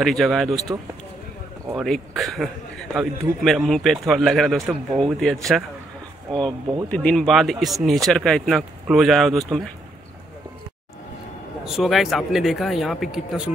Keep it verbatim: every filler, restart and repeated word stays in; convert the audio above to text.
जगह है दोस्तों। और एक अभी धूप मेरा मुंह पे थोड़ा लग रहा है दोस्तों, बहुत ही अच्छा। और बहुत ही दिन बाद इस नेचर का इतना क्लोज आया हूँ दोस्तों मैं। सो गाइस आपने देखा यहाँ पे कितना सुंदर।